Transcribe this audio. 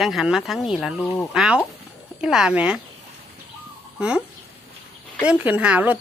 จังหันมาทางนี้ล่ะลูก เอาอีหลาแหม หืตื่นขึ้นหาวรถ